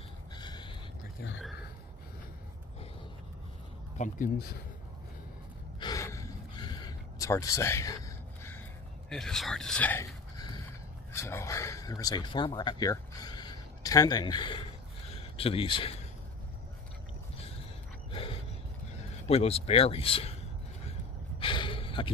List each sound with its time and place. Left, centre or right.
0.4 s a sound: centre
4.0 s speech: left
5.8 s gasp: centre
9.1 s speech: centre; by 16.0 s left
18.1 s a sound: left
19.2 s speech: left
21.4 s gasp: left